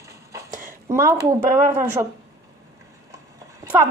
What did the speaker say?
Малко го превъртам, защото това.